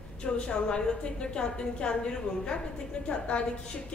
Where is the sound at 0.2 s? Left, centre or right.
Left.